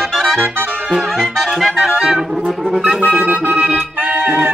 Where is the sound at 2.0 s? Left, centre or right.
Centre.